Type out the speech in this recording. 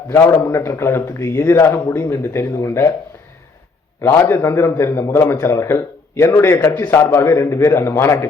திராவிட முன்னேற்ற கழகத்துக்கு எதிராக முடியும் என்று தெரிந்து கொண்ட ராஜதந்திரம் தெரிந்த முதலமைச்சர் அவர்கள் என்னுடைய கட்சி சார்பாக 2 பேர் அந்த மாநாட்டில்.